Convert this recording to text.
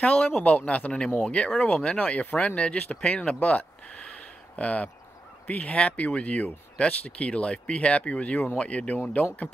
Tell them about nothing anymore. Get rid of them. They're not your friend. They're just a pain in the butt. Be happy with you. That's the key to life. Be happy with you and what you're doing. Don't compare.